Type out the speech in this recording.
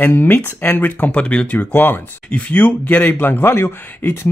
and meets Android compatibility requirements. If you get a blank value, it